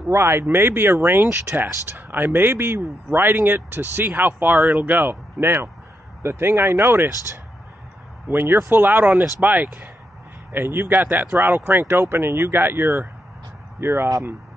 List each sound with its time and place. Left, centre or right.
0.1 s speech: right
1.3 s speech: right
1.7 s speech: right
8.3 s speech: right